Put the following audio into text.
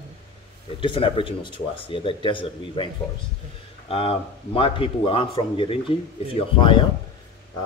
They're different Aboriginals to us. Yeah, they're desert, we rainforest. My people, where I'm from, Yidinji, if you're high up,